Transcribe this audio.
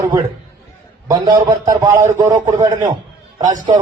ಬಿಡ್ರಿ. ಬಂದವ್ರು ಬರ್ತಾರ, ಬಾಳ ಅವ್ರಿಗೆ ಗೌರವ ಕೊಡ್ಬೇಡ್ರಿ ನೀವು ರಾಜಕೀಯ.